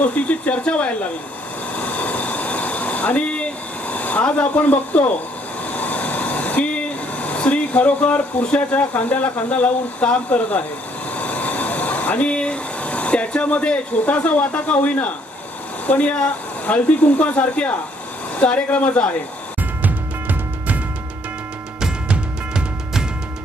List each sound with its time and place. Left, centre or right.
0.0 s speech: left
1.8 s vehicle: left
3.9 s speech: left
11.1 s a sound: left
15.9 s speech: left
19.8 s music: right
21.8 s music: centre